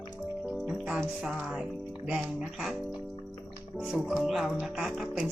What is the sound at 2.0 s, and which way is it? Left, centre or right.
Speech, centre.